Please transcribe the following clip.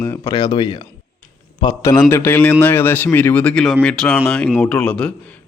പറയാതെ വയ്യ. പത്തനംതിട്ടയിൽ നിന്ന് ഏകദേശം 20 കിലോമീറ്ററാണ് ഇങ്ങോട്ടുള്ളത്.